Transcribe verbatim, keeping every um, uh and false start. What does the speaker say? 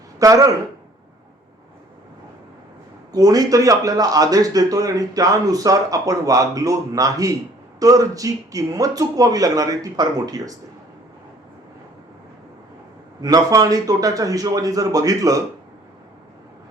कारण कोणीतरी आपल्याला आदेश देतोय आणि त्यानुसार आपण वागलो नाही तर जी किंमत चुकवावी लागणार आहे ती फार मोठी असते. नफा आणि तोट्याच्या हिशोबाने जर बघितलं.